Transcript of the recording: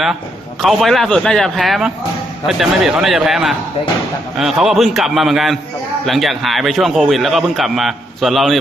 นะเขาไฟต์ล่าสุดน่าจะแพ้มั้งถ้าจำไม่ผิดเขาน่าจะแพ้มา เออเขาก็เพิ่งกลับมาเหมือนกัน หลังจากหายไปช่วงโควิด แล้วก็เพิ่งกลับมา ส่วนเรานี่